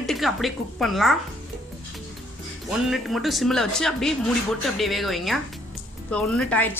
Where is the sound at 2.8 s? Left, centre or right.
Centre.